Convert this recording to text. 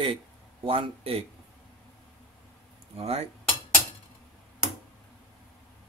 Egg, one egg. Alright.